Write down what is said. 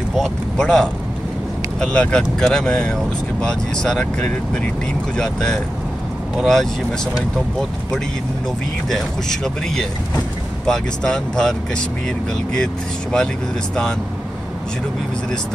बहुत बड़ा अल्लाह का करम है और उसके बाद ये सारा क्रेडिट मेरी टीम को जाता है। और आज ये मैं समझता हूँ बहुत बड़ी नवीद है, खुशखबरी है पाकिस्तान भर, कश्मीर, गिलगित, शुमाली वज़ीरिस्तान, जनूबी वज़ीरिस्तान।